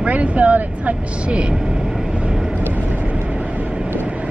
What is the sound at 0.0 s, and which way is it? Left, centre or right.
Speech, right.